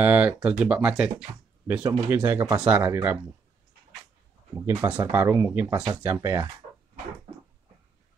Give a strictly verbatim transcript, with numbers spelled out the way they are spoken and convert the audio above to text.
Terjebak macet. Besok mungkin saya ke pasar hari Rabu. Mungkin pasar Parung, mungkin pasar Ciampea.